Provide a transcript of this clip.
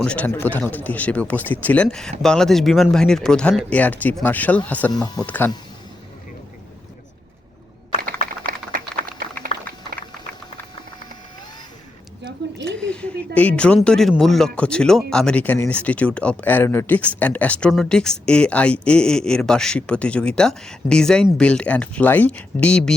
অনুষ্ঠানের প্রধান অতিথি হিসেবে উপস্থিত ছিলেন বাংলাদেশ বিমান বাহিনীর প্রধান air chief marshal Hasan Mahmud Khan. এই ড্রোন তৈরির মূল লক্ষ্য ছিল American Institute of Aeronautics and Astronautics AIAA এর বার্ষিক প্রতিযোগিতা design build and fly.